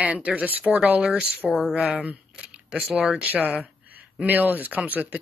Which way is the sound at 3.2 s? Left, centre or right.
Right.